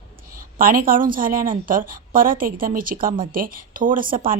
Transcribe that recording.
पाणी काढून झाल्यानंतर परत एकदा मी चिकामध्ये थोडंसं पाणी.